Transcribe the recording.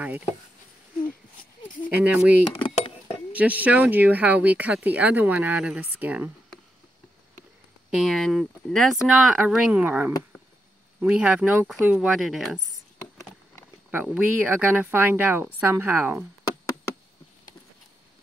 And then we just showed you how we cut the other one out of the skin. And that's not a ringworm. We have no clue what it is. But we are going to find out somehow.